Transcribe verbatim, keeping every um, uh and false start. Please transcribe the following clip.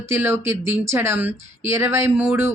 వృత్తిలోకి దించడం, ఇరవై మూడు.